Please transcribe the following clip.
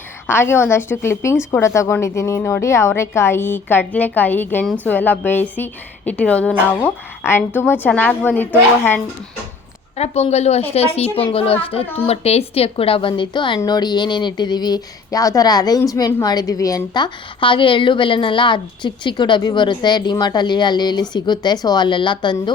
ಹಾಗೆ ಒಂದಷ್ಟು ಕ್ಲಿಪ್ಪಿಂಗ್ಸ್ ಕೂಡ ತಗೊಂಡಿದ್ದೀನಿ ನೋಡಿ. ಅವರೆಕಾಯಿ, ಕಡಲೆಕಾಯಿ, ಗೆಣಸು ಎಲ್ಲ ಬೇಯಿಸಿ ಇಟ್ಟಿರೋದು ನಾವು. ಆ್ಯಂಡ್ ತುಂಬ ಚೆನ್ನಾಗಿ ಬಂದಿತ್ತು. ಆ್ಯಂಡ್ ಖಾರ ಪೊಂಗಲು ಅಷ್ಟೇ, ಸಿಹಿ ಪೊಂಗಲು ಅಷ್ಟೇ, ತುಂಬ ಟೇಸ್ಟಿಯಾಗಿ ಕೂಡ ಬಂದಿತ್ತು. ಆ್ಯಂಡ್ ನೋಡಿ ಏನೇನು ಇಟ್ಟಿದ್ದೀವಿ, ಯಾವ ಥರ ಅರೇಂಜ್ಮೆಂಟ್ ಮಾಡಿದ್ದೀವಿ ಅಂತ. ಹಾಗೆ ಎಳ್ಳು ಬೆಲ್ಲನೆಲ್ಲ ಚಿಕ್ಕ ಚಿಕ್ಕ ಡಬ್ಬಿ ಬರುತ್ತೆ ಡಿಮಾರ್ಟಲ್ಲಿ, ಅಲ್ಲಿ ಇಲ್ಲಿ ಸಿಗುತ್ತೆ. ಸೊ ಅಲ್ಲೆಲ್ಲ ತಂದು.